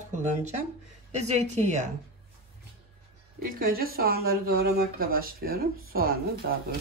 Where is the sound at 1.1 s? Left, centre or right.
Centre.